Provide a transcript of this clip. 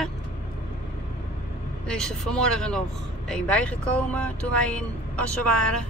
Er is er vanmorgen nog één bijgekomen toen wij in Assen waren.